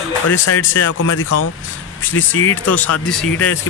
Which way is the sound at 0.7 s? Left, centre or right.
Left.